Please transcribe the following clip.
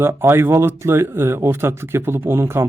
iWallet'la ortaklık yapılıp onun